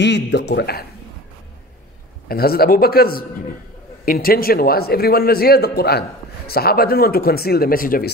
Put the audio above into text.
Read the Quran. And Hazrat Abu Bakr's intention was everyone must hear the Quran. Sahaba didn't want to conceal the message of Islam.